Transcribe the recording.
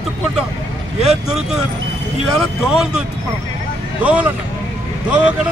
ఎత్తుక్కుంటాం, ఏది దొరుకుతుంది. ఈవేళ దోమలు ఎత్తుకోవడం, దోమలట దోమ.